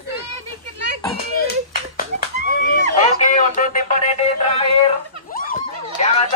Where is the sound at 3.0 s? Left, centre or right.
Left.